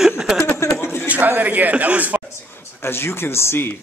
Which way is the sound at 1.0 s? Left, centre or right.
Right.